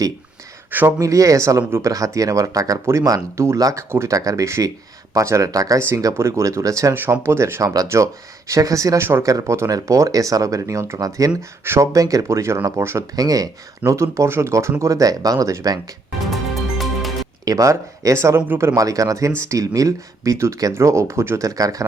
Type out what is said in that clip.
সব মিলিয়ে এস আলম গ্রুপের হাতিয়ে নেওয়ার টাকার পরিমাণ 2 লাখ কোটি টাকার বেশি। পাচারের টাকায় সিঙ্গাপুরে গড়ে তুলেছেন সম্পদের সাম্রাজ্য। শেখ হাসিনা সরকারের পতনের পর এস আলমের নিয়ন্ত্রণাধীন সব ব্যাংকের পরিচালনা পর্ষদ ভেঙে নতুন পর্ষদ গঠন করে দেয় বাংলাদেশ ব্যাংক। এবার এস আলম গ্রুপের মালিকানাধীন স্টিল মিল, বিদ্যুৎ কেন্দ্র ও ভোজ্য তেল কারখানা।